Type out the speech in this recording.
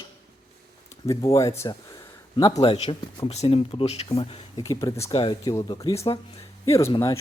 Відбувається на плечі компресійними подушечками, які притискають тіло до крісла і розминають.